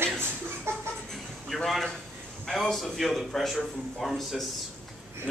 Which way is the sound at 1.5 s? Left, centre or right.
Centre.